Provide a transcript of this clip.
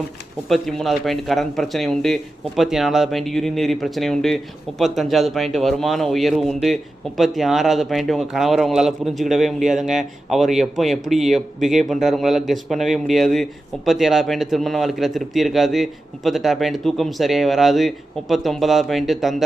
33வது point கடன் பிரச்சனை உண்டு. 34வது பாயிண்ட் யூரினரி பிரச்சனை உண்டு. 35வது பாயிண்ட் வருமான உயர்வு உண்டு. 36வது பாயிண்ட் உங்கள் கணவரை உங்களால் புரிஞ்சுக்கிடவே முடியாதுங்க. அவர் எப்போ எப்படி பிஹேவ் பண்ணுறாரு உங்களால் கெஸ் பண்ணவே முடியாது. 37வது பாயிண்ட் திருமண வாழ்க்கையில் திருப்தி இருக்காது. 38வது பாயிண்ட் தூக்கம் சரியாக வராது. 39வது பாயிண்ட் தந்த.